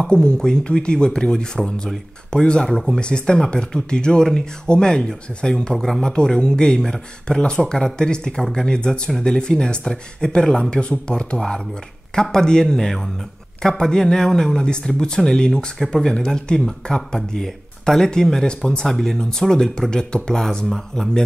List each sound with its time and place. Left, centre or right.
0.0 s speech: centre
5.8 s speech: centre
6.1 s speech: centre
8.6 s speech: centre